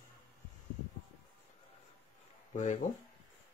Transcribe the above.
Luego.